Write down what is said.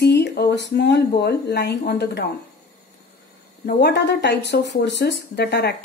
See a small ball lying on the ground. Now what are the types of forces that are acting?